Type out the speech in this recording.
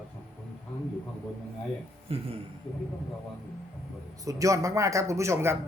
คนช้างอยู่ข้างบนยังไง อื้อหือ จุดที่ต้องระวัง สุดยอดมากๆครับคุณผู้ชมครับ